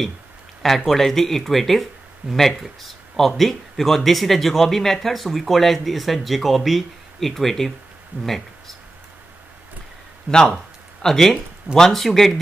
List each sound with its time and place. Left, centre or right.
0.6 s speech: centre
8.1 s speech: right
10.3 s speech: centre